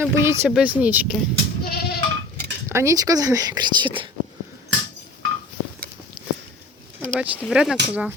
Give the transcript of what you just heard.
Боїться без нічки. А нічка за нею кричить. От бачите, вредна коза.